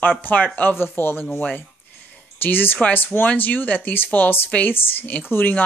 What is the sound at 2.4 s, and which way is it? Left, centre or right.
Speech, left.